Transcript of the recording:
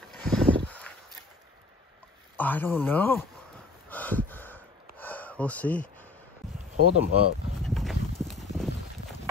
I don't know. We'll see. Hold them up.